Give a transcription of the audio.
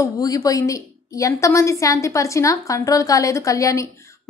ఊగిపోయింది. ఎంతమంది శాంతిపరిచినా కంట్రోల్ కాలేదు కళ్యాణి.